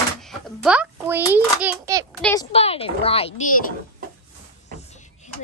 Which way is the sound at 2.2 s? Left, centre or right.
Centre.